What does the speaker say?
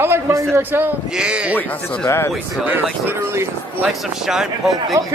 I like my UXL. Yeah. Voice. That's so bad. Voice, yo. Like literally his voice. Like some Shine Poe Biggie.